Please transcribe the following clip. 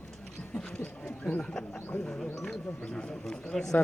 Sir.